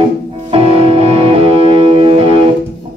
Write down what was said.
(no speech)